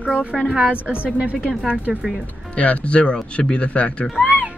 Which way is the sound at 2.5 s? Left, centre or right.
Left.